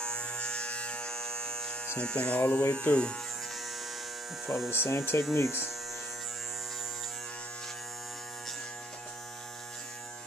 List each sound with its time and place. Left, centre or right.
0.0 s electric shaver: centre
2.0 s speech: left
4.6 s speech: left